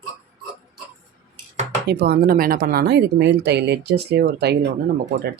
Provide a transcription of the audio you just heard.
இப்போ வந்து நம்ம என்ன பண்ணலாம்னா, இதுக்கு மேல் தையல் எட்ஜஸ்லேயே ஒரு தையல் ஒன்று நம்ம போட்டு எடுத்து.